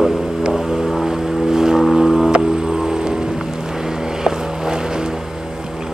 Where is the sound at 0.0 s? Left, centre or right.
Centre.